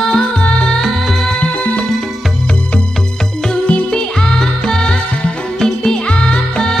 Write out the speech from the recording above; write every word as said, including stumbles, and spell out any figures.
Duh ngimpi apa, duh ngimpi apa.